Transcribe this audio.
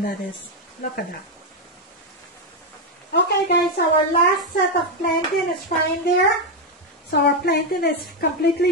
That is. Look at that. Okay guys, our last set of plantain is frying there. So our plantain is completely